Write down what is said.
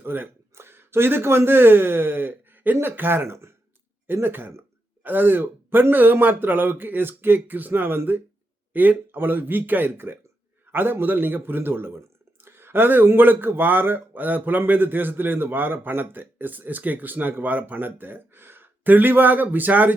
So இதுக்கு வந்து என்ன காரணம்? அதாவது பெண்ணை ஏமாத்துற அளவுக்கு எஸ்கே கிருஷ்ணா வந்து ஏன் அவ்வளவு வீக்காக இருக்கிறார்? அதை முதல் நீங்கள் புரிந்து கொள்ள வேணும். அதாவது உங்களுக்கு வார, அதாவது புலம்பெயர்ந்த தேசத்திலிருந்து வார பணத்தை, எஸ்கே கிருஷ்ணாவுக்கு வார பணத்தை தெளிவாக விசாரிச்சு.